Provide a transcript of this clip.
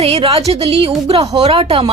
ರಾಜ್ಯದಲ್ಲಿ ಉಗ್ರ ಹೋರಾಟ.